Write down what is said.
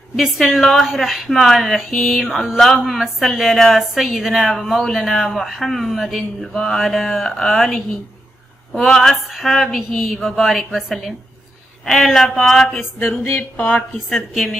बिस्मिल्लाहिर्रहमानिर्रहीम। अल्लाहुम्मा सल्ली अला सय्यिदना व मौलाना मुहम्मदिन व अला आलिहि व अस्हाबिही व बारिक वसल्लम। ऐ अल्लाह पाक, इस दरूद पाक के सदक़े में।